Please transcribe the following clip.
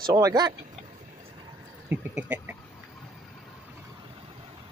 That's all I got.